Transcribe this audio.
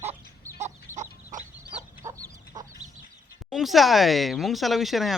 मुंगसा आहे, मुंगसाला विषय नाही.